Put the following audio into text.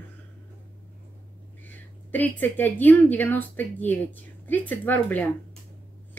31,99. 32 рубля.